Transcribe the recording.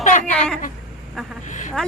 เป็นไง